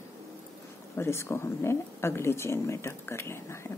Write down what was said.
और इसको हमने अगली चेन में टक कर लेना है।